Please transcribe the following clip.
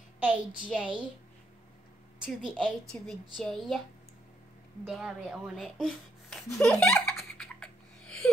A J to the A to the J. Dab it on it.